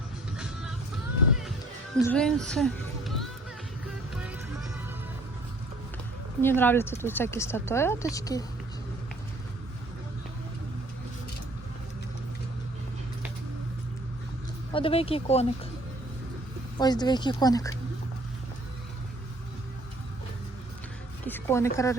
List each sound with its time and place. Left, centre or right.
2.0 s speech: centre
4.1 s music: centre
6.4 s speech: centre
14.7 s speech: centre
16.7 s speech: centre
21.2 s a woman's voice: centre